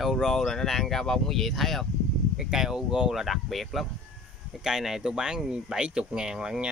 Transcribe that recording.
Oro là nó đang ra bông, quý vị thấy không? Cái cây Oro là đặc biệt lắm. Cái cây này tôi bán 70.000 lận nha.